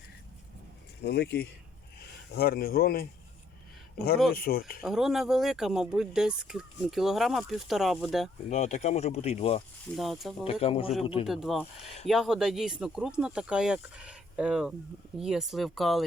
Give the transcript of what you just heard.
Великий, гарний грони, гарний сорт. Грона велика, мабуть, десь кілограма півтора буде. Да, така може бути і два. Да, це велика може бути два. Ягода дійсно крупна, така як є сливка.